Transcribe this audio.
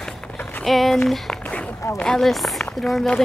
And Ellis, the dorm building.